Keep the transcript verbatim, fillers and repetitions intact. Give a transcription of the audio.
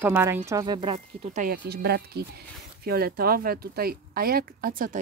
Pomarańczowe bratki, tutaj jakieś bratki fioletowe, tutaj, a jak, a co to